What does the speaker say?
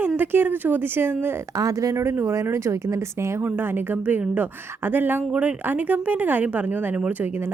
എന്തൊക്കെയായിരുന്നു ചോദിച്ചതെന്ന് ആദിലനോടും നൂറേനോടും ചോദിക്കുന്നുണ്ട്. സ്നേഹമുണ്ടോ, അനുകമ്പയുണ്ടോ, അതെല്ലാം കൂടെ അനുകമ്പേന്റെ കാര്യം പറഞ്ഞു എന്ന് അനുമോൾ ചോദിക്കുന്നുണ്ട്.